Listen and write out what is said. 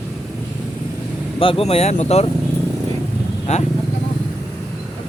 Bago mo yan, motor? Ha?